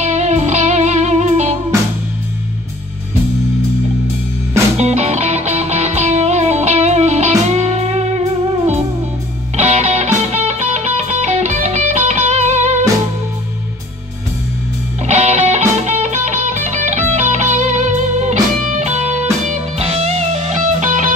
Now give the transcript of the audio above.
(no speech)